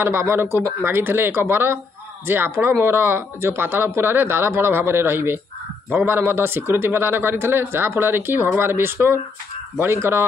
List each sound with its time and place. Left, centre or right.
0.0 s speech: right